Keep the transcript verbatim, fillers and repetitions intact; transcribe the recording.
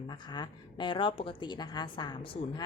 นะคะ ในรอบปกตินะคะ สามศูนย์ห้า